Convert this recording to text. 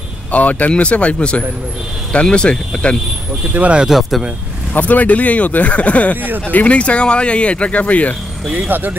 10 में से 5 में से? 10 में से 10। और कितनी बार आए थे हफ्ते में? हफ्ते में डेली यही होते हैं। इवनिंग स्नैक हमारा यही है, ट्रक कैफे ही है। तो यही खाते हो?